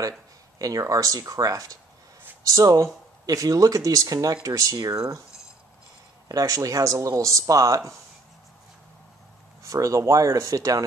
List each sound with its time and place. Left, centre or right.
0.6 s speech: right
6.2 s a man's voice: right
9.6 s a man's voice: right